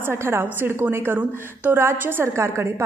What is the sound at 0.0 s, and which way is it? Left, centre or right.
A woman's voice, right.